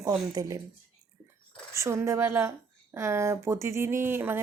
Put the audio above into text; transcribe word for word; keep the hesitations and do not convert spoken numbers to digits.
কম তেলে। সন্ধেবেলা প্রতিদিনই মানে।